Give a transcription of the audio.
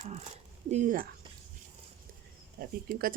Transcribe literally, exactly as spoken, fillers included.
ดื้อ แต่พี่กิ้งก็จะ